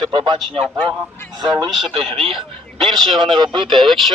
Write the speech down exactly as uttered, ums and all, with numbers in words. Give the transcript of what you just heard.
Пробачення у Бога, залишити гріх, більше його не робити, а якщо